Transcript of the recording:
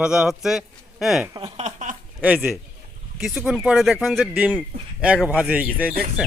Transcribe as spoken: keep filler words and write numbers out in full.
ভাজা হচ্ছে। হ্যাঁ, এই যে কিছুক্ষণ পরে দেখবেন যে ডিম এক ভাজে হয়ে গেছে, এই দেখছেন।